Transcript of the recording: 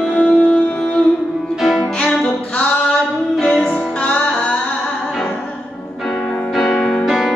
And the cotton is high.